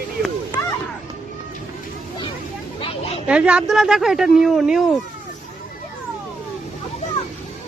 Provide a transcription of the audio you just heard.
এই যে আব্দুল্লাহ দেখো, এটা নিউ নিউ।